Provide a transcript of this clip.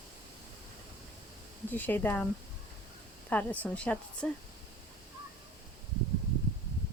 Dzisiaj dałam parę sąsiadce.